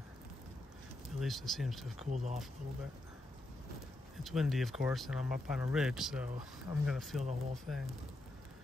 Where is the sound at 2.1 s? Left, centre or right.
Right.